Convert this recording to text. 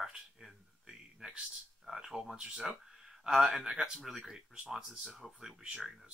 In the next 12 months or so. And I got some really great responses, so hopefully we'll be sharing those.